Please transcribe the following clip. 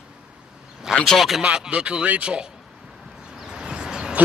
I'm talking about the Creator.